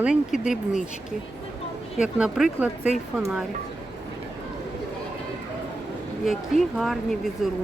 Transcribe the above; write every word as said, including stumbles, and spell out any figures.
Маленькі дрібнички, як, наприклад, цей фонарь. Які гарні візерунки.